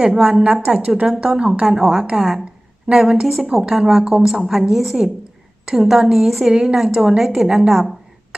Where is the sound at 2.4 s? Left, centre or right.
Centre.